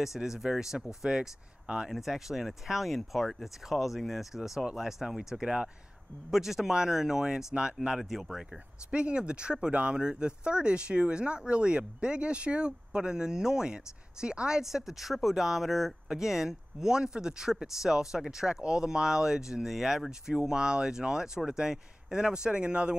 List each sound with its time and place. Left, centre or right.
0.0 s speech: centre
8.0 s speech: centre
8.9 s speech: right
14.6 s speech: centre; by 22.9 s right